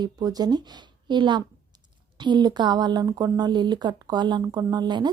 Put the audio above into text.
ఈ పూజని ఇలా ఇల్లు కావాలనుకున్న వాళ్ళు, ఇల్లు కట్టుకోవాలనుకున్న వాళ్ళైనా.